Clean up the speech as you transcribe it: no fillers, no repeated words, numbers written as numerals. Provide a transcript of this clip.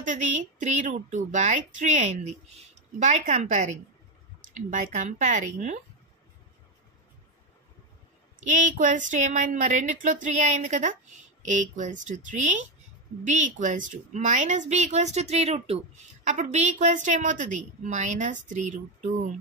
అవుతుంది? 3 root 2 by 3 అయింది. By comparing a equals to ఏమైంది మరి? రెండిట్లో త్రీ అయింది కదా. A equals to 3, b equals to minus b equals to 3 root 2. అప్పుడు B equals to ఏమవుతుంది? Minus 3 root 2.